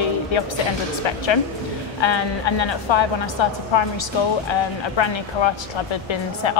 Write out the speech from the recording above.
The opposite end of the spectrum. And then at 5, when I started primary school, a brand new karate club had been set